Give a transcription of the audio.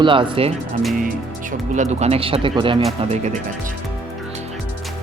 আছে, আমি সবগুলা দোকান একসাথে করে আমি আপনাদেরকে দেখাচ্ছি।